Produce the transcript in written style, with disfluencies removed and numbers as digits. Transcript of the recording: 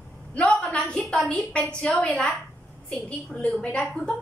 โรคกำลังฮิตตอนนี้เป็นเชื้อไวรัส สิ่งที่คุณลืมไม่ได้คุณต้อง